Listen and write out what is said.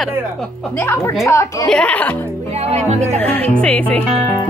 Now we're talking. Yeah. Sí, sí.